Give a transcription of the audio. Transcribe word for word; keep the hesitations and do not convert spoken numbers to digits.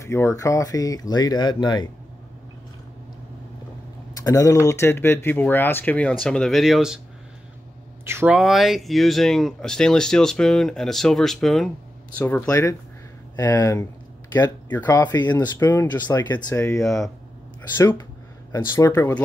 Your coffee late at night. Another little tidbit people were asking me on some of the videos. Try using a stainless steel spoon and a silver spoon, silver plated, and get your coffee in the spoon just like it's a, uh, a soup, and slurp it with